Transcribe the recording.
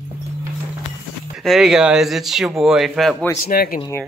Hey guys, it's your boy, Fat Boy Snacking here.